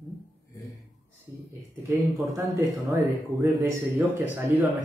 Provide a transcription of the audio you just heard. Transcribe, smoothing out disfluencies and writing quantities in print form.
Sí, qué importante esto, ¿no? De descubrir de ese Dios que ha salido a